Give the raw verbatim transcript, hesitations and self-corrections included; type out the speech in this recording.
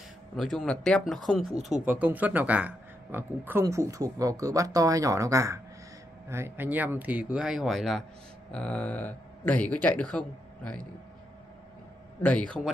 Nói chung là tép nó không phụ thuộc vào công suất nào cả và cũng không phụ thuộc vào cỡ bát to hay nhỏ nào cả. Đấy, anh em thì cứ hay hỏi là uh, đẩy có chạy được không? Đấy, đẩy không.